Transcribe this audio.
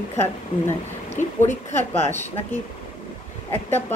কি পরীক্ষার পাশ নাকি একটা।